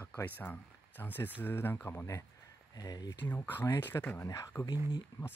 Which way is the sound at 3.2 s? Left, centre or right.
Left.